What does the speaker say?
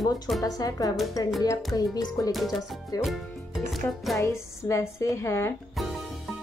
बहुत छोटा सा है, ट्रैवल फ्रेंडली, आप कहीं भी इसको लेके जा सकते हो। इसका प्राइस वैसे है।